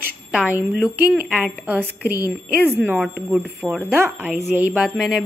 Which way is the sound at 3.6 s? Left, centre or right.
Centre.